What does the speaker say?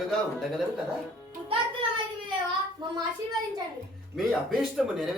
ఉండగలరు కదా. కృతార్థులమైతిమి దేవా, మమ్మ ఆశీర్వదించండి. మీ అభీష్టము.